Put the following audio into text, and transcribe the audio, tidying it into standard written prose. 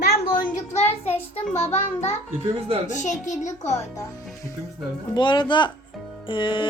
Ben boncukları seçtim. Babam da İpimiz nerede? şekilli koydu. İpimiz nerede? Bu arada.